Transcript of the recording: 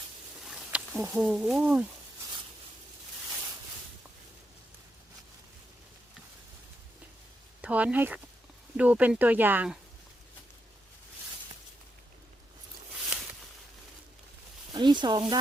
โอ้โห ถอนให้ ดูเป็นตัวอย่าง อันนี้สอง